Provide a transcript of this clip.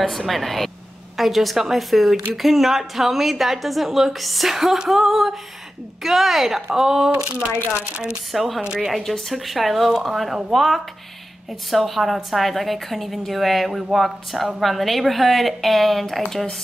Rest of my night. I just got my food. You cannot tell me that doesn't look so good. Oh my gosh, I'm so hungry. I just took Shiloh on a walk. It's so hot outside, like I couldn't even do it. We walked around the neighborhood and I just